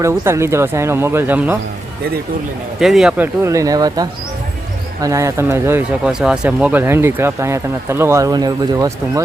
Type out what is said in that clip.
આપણે ઉતારી લીધેલો છે એનો મોગલધામનો. તેથી ટૂર લઈને આવ્યા. તેથી આપણે ટૂર લઈને આવ્યા હતા. અને અહીંયા તમે જોઈ શકો છો, આ છે મોગલ હેન્ડીક્રાફ્ટ. અહીંયા તમે તલવારો ને એવું બધું વસ્તુ મળે.